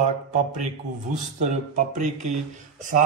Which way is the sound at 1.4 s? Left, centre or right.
Right.